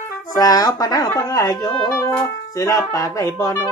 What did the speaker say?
สาวพะนางพะงาโย สิรับปากได้บ่น